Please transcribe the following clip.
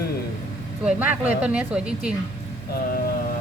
สวยมากเลยต้นนี้สวยจริง เอ่อ